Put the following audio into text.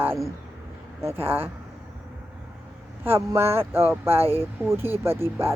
ณ นะคะ ธรรมะต่อไปผู้ที่ปฏิบัติ